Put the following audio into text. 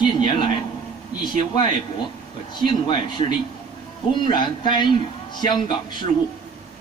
近年来，一些外国和境外势力公然干预香港事务。